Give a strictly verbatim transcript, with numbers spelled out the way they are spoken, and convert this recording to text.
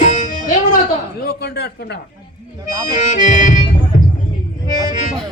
ఏమన్నా? యువకుండా వేసుకున్నా.